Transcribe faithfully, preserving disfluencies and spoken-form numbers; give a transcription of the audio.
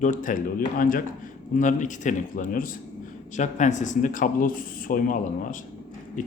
dört telli oluyor. Ancak bunların iki telini kullanıyoruz. Jack pensesinde kablo soyma alanı var.